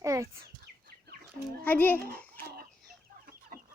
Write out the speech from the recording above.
Evet. Hadi.